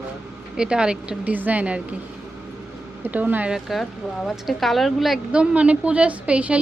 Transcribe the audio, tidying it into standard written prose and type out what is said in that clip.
এটা আরেকটা ডিজাইন আর কি, এটাও নায়রা কাট। ওয়াও, আজকে কালারগুলো একদম মানে পূজা স্পেশাল।